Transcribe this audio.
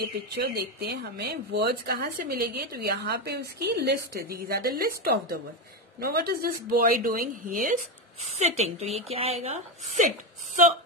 ये पिक्चर देखते हैं, हमें वर्ड्स कहाँ से मिलेंगे, तो यहाँ पे उसकी लिस्ट है। These are the list of the word. Now what is this boy doing? He is sitting. तो ये क्या आएगा? सिट। स।